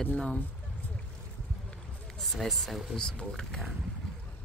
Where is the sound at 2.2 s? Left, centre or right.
Centre.